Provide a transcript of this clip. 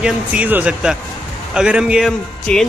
हम सीज हो सकता है। अगर हम ये चेंज।